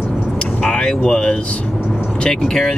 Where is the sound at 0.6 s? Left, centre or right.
Centre.